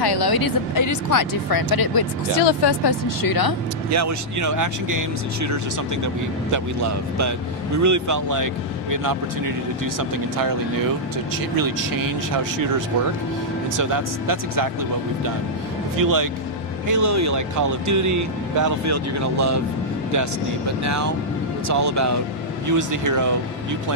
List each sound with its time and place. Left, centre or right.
0.0 s speech: left
3.9 s speech: right
9.9 s speech: right
11.5 s speech: right
13.7 s speech: right
16.0 s speech: right
21.6 s speech: right